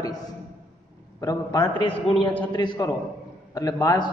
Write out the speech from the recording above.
બરાબર? 35 ગુણ્યા 36 કરો એટલે 1200.